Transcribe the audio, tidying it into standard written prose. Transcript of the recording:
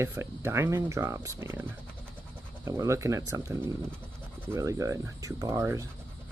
If a diamond drops, man, then we're looking at something really good. 2 bars.